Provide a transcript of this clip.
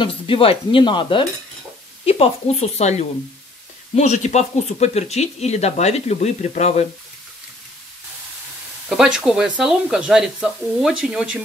Взбивать не надо. И по вкусу солю. Можете по вкусу поперчить или добавить любые приправы. Кабачковая соломка жарится очень-очень